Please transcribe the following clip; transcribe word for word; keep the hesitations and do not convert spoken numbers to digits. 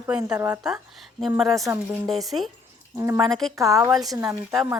అయిపోయిన తర్వాత నిమ్మరసం పిండేసి మనకి కావాల్సినంత.